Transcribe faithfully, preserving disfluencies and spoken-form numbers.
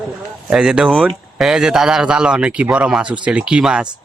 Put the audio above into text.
এই যে দেখুন, এই যে দাদার জাল অনেক কি বড় মাছ উঠছে, এটা কি মাছ?